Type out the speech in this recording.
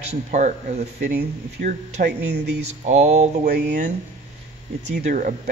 Part of the fitting. If you're tightening these all the way in, it's either a